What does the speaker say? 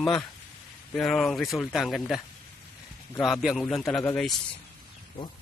Pero ang resulta ang ganda. Grabe ang ulan talaga, guys. Oh.